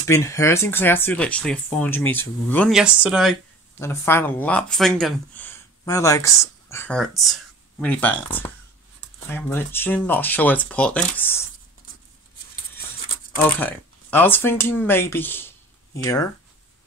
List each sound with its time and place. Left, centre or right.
0.0 s speech: centre
13.4 s speech: centre